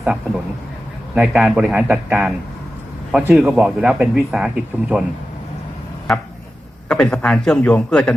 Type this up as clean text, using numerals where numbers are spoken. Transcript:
สนับสนุน ในการบริหารจัดการ เพราะชื่อก็บอกอยู่แล้วเป็นวิสาหกิจชุมชน ครับ ก็เป็นสะพานเชื่อมโยงเพื่อจะ